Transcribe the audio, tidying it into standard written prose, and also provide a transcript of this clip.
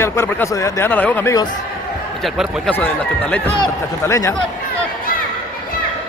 El cuerpo el caso de Ana Aragón, amigos. Echa el cuerpo el caso de la chontaleña.